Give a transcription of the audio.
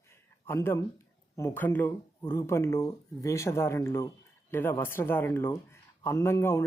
అందం ముఖంలో, రూపంలో, వేషధారణలో లేదా వస్త్రధారణలో అందంగా.